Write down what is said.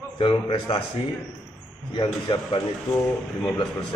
Jalur prestasi yang disiapkan itu 15%.